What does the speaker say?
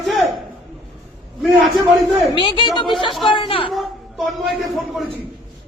আছে? মেয়ে আছে বাড়িতে? মেয়েকেই তো বিশ্বাস করে না। তন্ময়কে ফোন করেছি।